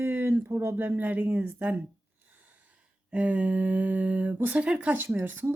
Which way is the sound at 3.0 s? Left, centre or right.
Right.